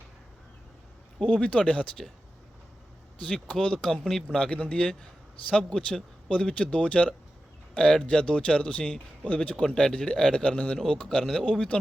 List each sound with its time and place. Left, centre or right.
1.2 s speech: centre
3.4 s a man's voice: centre
9.6 s a man's voice: centre
11.2 s speech: centre
11.5 s a man's voice: centre